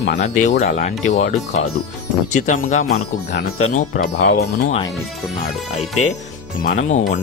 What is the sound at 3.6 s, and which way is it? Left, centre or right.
Speech, left.